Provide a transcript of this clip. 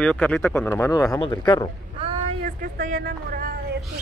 Yo, Carlita, cuando nomás nos bajamos del carro. Ay, es que estoy enamorada de estos.